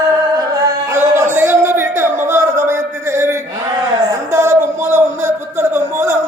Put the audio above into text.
అగో వల్లయన్న బిడ్డ అమ్మవారు దమయంతి దేవి అందాల బొమ్మల ఉన్నది, పుత్తడి బొమ్మల.